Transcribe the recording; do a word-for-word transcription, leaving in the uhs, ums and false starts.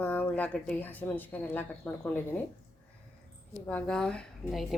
ಉಳ್ಳಾಗಡ್ಡಿ, ಹಸಿಮೆಣ್ಸಿನ್ಕಾಯಿನೆಲ್ಲ ಕಟ್ ಮಾಡ್ಕೊಂಡಿದ್ದೀನಿ. ಇವಾಗ ಒಂದು ಐದು.